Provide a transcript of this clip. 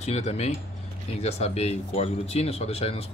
Tiner também. Quem quiser saber o código do thinner, é só deixar aí nos